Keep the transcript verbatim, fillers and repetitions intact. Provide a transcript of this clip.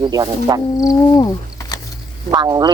อยู่เดี๋ยวนี้ โอ จัน ้ บัง